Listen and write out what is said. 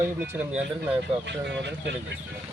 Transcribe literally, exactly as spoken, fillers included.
ఇచ్చిన మీ అందరికీ నా యొక్క కృతజ్ఞతలు తెలియజేస్తున్నాను.